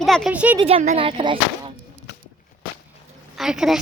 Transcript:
Bir dakika, bir şey diyeceğim ben arkadaşlar. Arkadaşlar.